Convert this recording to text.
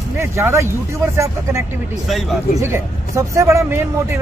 इतने ज्यादा यूट्यूबर से आपका कनेक्टिविटी है। सही बात। ठीक है, सबसे बड़ा मेन मोटिव।